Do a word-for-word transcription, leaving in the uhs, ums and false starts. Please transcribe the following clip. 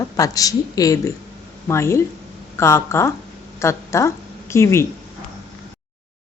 പക്ഷി ഏത്? മയിൽ, കാക്ക, തത്ത, കിവി.